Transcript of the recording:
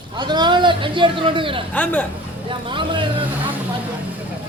அதனால கஞ்சி எடுத்துட்டு வந்துங்கிறேன். ஆமா. என் மாமா.